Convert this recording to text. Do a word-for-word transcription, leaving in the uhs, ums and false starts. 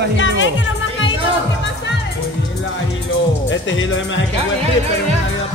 Ya ven que los más caídos los que más saben. Este gilo se me hace que buen pero en una vida.